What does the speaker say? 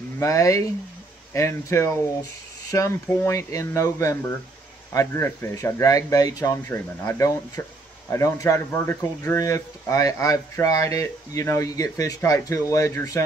May until some point in November, I drift fish. I drag baits on Truman. I don't try to vertical drift. I've tried it. You know, you get fish tight to a ledge or something.